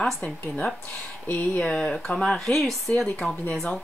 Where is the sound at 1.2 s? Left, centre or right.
Left.